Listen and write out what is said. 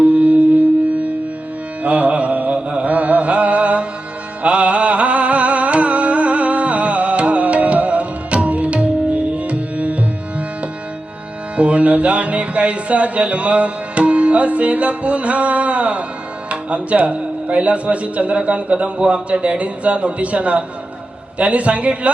आ आ कोण जाणे कैसा जन्म असेल पुन्हा. आमच्या कैलासवासी चंद्रकांत कदम बुवा, आमच्या डॅडींचा नोटिशाना त्यांनी सांगितलं.